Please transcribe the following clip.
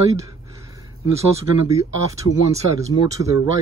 And it's also going to be off to one side. It's more to the right.